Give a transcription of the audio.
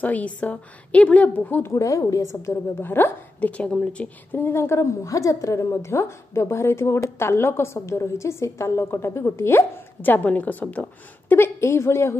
ଈଶ, ଏଇଭଳିଆ ବହୁତ ଗୁଡ଼ାଏ ଓଡ଼ିଆ ଶବ୍ଦର ବ୍ୟବହାର ଦେଖିବାକୁ ମିଳୁଛି। ତେମିତି ତାଙ୍କର ମହାଯାତ୍ରାରେ ମଧ୍ୟ ବ୍ୟବହାର ହେଇଥିବା ଗୋଟେ ତାଲକ ଶବ୍ଦ ରହିଛି, ସେଇ ତାଲକଟା ବି ଗୋଟିଏ ଯାବନିକ ଶବ୍ଦ। ତେବେ ଏଇଭଳିଆ।